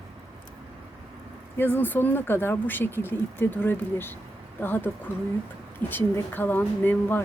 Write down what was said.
Yazın sonuna kadar bu şekilde ipte durabilir. Daha da kuruyup içinde kalan nem var.